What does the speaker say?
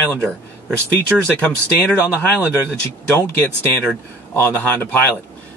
Highlander. There's features that come standard on the Highlander that you don't get standard on the Honda Pilot.